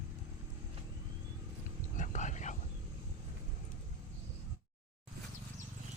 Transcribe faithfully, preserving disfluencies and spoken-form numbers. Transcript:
เรียบร้อยพี่น้อง